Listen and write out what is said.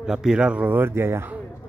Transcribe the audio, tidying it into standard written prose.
La piedra rodó desde allá.